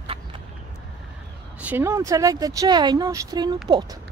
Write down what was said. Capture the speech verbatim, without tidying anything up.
Și nu înțeleg de ce ai noștri nu pot.